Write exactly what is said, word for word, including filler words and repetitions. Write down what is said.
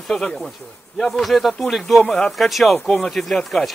Все закончилось. Я бы уже этот улик дома откачал в комнате для откачки.